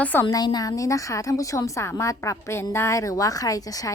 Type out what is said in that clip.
ผสมในน้ำนี้นะคะท่านผู้ชมสามารถปรับเปลี่ยนได้หรือว่าใครจะใช้